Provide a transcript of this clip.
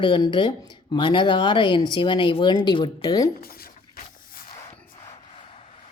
என்று மனதார என் சிவனை வேண்டிவிட்டு.